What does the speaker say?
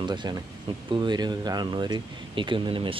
സന്തോഷമാണ്. 30 പേര് കാണുന്നവർ എനിക്കൊന്നിനെ മെസ്സേജ്.